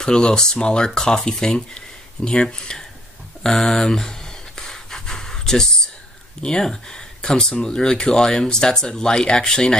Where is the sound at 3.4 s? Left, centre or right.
Centre.